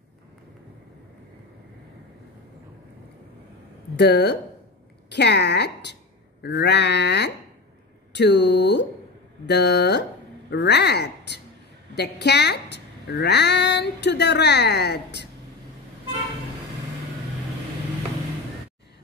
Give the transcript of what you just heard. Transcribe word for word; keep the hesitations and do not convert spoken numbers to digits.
The cat ran to the rat. The cat ran to the rat.